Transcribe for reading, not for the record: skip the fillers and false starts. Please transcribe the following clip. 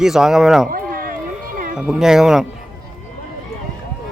ที่สองครับพี่น้อง บึกใหญ่ครับพี่น้อง